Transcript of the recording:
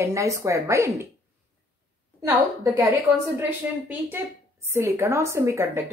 Ni square by ND. Now the carrier concentration in p-type silicon or semiconductor.